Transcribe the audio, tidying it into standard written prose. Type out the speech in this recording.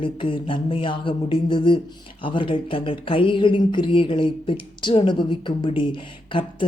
நன்மையாக முடிந்தது. அவர்கள் தங்கள் கைகளின் கிரியைகளை பெற்று அனுபவிக்கும்படி கர்த்தர்.